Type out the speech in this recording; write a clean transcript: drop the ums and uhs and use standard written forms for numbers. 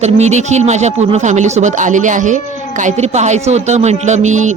तर मी देखील माझ्या पूर्ण फॅमिलीसोबत आलेले आहे. काहीतरी पाहायचं होतं म्हटलं मी.